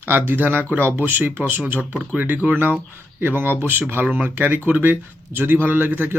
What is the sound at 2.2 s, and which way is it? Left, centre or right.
Speech, right.